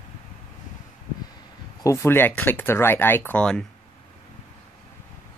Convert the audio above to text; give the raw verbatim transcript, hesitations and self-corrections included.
Hopefully I click the right icon.